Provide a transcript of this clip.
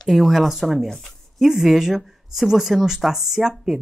em um relacionamento. E veja se você não está se apegando.